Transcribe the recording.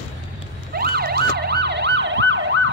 (no speech)